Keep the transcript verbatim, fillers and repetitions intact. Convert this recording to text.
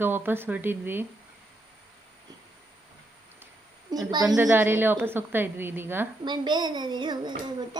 ವಾಪಸ್ ಹೊರಟಿದ್ವಿ. ಅದು ಬಂದ ದಾರಿಯಲ್ಲೇ ವಾಪಸ್ ಹೋಗ್ತಾ ಇದ್ವಿ ಇದೀಗ. ಬೇರೆ ದಾರಿಯಲ್ಲಿ ಹೋಗೋಕ್ಕಾಗುತ್ತಾ?